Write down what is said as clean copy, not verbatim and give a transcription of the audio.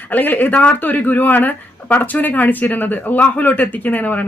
അല്ലെങ്കിൽ യഥാർത്ഥ ഒരു ഗുരുവാണ് പടച്ചോനെ കാണിച്ചിരുന്നത്, അള്ളാഹുലോട്ട് എത്തിക്കുന്നതെന്ന് പറയുന്നത്.